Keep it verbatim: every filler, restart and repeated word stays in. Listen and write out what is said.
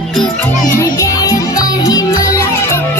घड्याळ पाही मला.